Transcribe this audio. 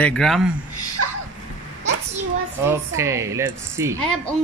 Telegram. Let's see what's Okay, let's see. I have only.